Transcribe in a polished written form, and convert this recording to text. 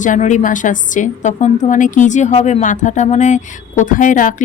জানুয়ারি মাস আসছে, তখন তো মানে কী যে হবে, মাথাটা মানে কোথায় রাখলে।